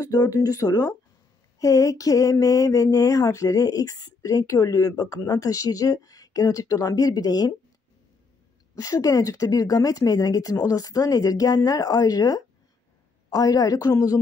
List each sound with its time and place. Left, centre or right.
0.0 s speech: left
8.7 s speech: left